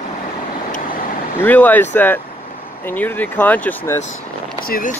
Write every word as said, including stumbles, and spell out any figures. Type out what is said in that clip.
You realize that in unity consciousness, see, this